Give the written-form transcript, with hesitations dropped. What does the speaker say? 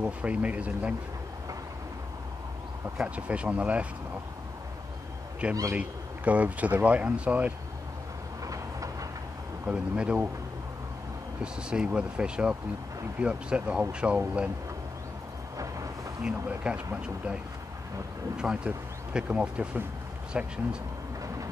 Or 3 meters in length. If I catch a fish on the left, I'll generally go over to the right hand side, go in the middle, just to see where the fish are. If you upset the whole shoal, then you're not going to catch much all day. I'm trying to pick them off different sections.